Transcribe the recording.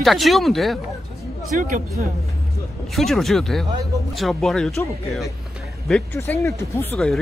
자, 지우면 돼요. 지울 게 없어요. 휴지로 지워도 돼요. 제가 뭐 하나 여쭤볼게요. 맥주, 생맥주 부스가 여러